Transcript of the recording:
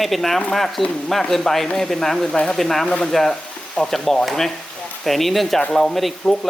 ให้เป็นน้ำมากขึ้นมากเกินไปไม่ให้เป็นน้ำเกินไปถ้าเป็นน้ำแล้วมันจะออกจากบ่อใช่ไหมแต่นี้เนื่องจากเราไม่ได้คลุก